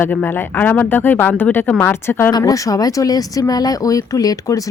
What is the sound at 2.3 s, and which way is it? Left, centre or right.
Speech, left.